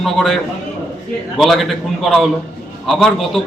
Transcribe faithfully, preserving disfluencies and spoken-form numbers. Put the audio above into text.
নগরে গলা কেটে খুন করা হলো। আবার গত।